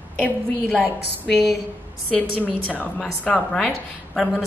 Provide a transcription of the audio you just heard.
Every like square centimeter of my scalp, right? But I'm gonna